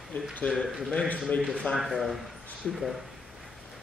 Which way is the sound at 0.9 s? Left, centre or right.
Left.